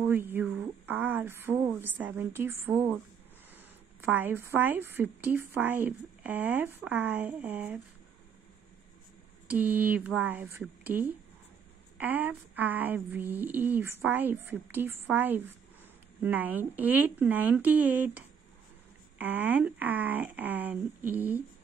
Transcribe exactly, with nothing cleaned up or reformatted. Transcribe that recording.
U R four seventy four five five fifty five F I F T Y fifty F I V E five fifty five nine eight ninety eight N I N E.